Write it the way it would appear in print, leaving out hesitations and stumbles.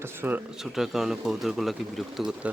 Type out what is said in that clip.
ছোটার কারণে কবুতরগুলোকে বিরক্ত করতে।